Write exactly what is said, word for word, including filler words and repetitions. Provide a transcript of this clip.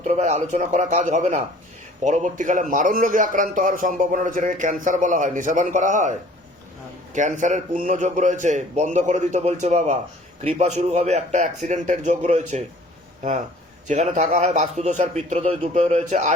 ভাই আলোচনা করা কাজ হবে না। পরবর্তীকালে মারণ রোগে আক্রান্ত হওয়ার সম্ভাবনা রয়েছে, এটাকে ক্যান্সার বলা হয়। নেশাপান করা হয়, ক্যান্সারের পূর্ণ যোগ রয়েছে, বন্ধ করে দিতে বলছে বাবা। কৃপা শুরু হবে, একটা অ্যাক্সিডেন্টের যোগ রয়েছে। হ্যাঁ, যেখানে থাকা হয় বাস্তুদোষ আর পিতৃদোষ দুটোই রয়েছে।